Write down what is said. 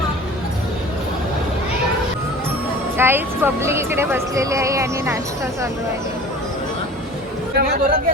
Guys, public इकडे बसलेली आहे आणि नाश्ता चालू आहे.